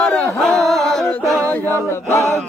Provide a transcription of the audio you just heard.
হার Dayal.